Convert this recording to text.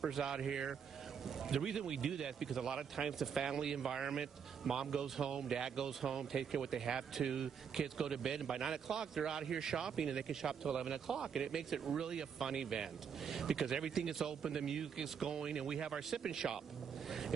Out here. The reason we do that is because a lot of times the family environment, mom goes home, dad goes home, take care of what they have to, kids go to bed, and by 9 o'clock they're out here shopping and they can shop till 11 o'clock, and it makes it really a fun event because everything is open, the music is going, and we have our sip and shop.